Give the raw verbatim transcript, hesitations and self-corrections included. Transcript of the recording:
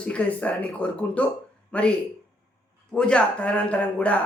స్వీకరిస్తారని కోరుకుంటూ, మరి పూజ తదనంతరం కూడా.